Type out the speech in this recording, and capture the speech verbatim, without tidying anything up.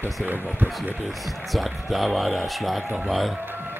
Dass da irgendwas passiert ist. Zack, da war der Schlag nochmal.